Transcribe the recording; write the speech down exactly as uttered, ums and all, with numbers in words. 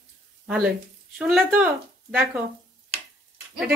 ভালোই শুনলে তো, দেখো। এটা।